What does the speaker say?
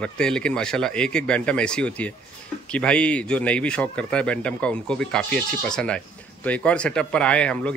रखते हैं, लेकिन माशाल्लाह एक एक बैंटम ऐसी होती है कि भाई जो नई भी शौक करता है बैंटम का उनको भी काफ़ी अच्छी पसंद आए। तो एक और सेटअप पर आए हम लोग।